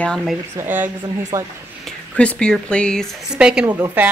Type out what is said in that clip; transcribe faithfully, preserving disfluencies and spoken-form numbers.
Down and made some eggs, and he's like, crispier, please. This bacon will go fast.